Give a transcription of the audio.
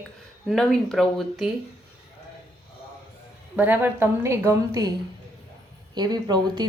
નવીન પ્રવૃત્તિ, બરાબર, તમને ગમતી એવી પ્રવૃત્તિ.